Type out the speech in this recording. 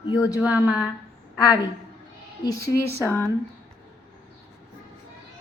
યોજવામાં આવી. ઈસવીસન.